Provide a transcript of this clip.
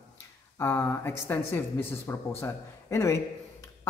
Extensive business proposal. Anyway,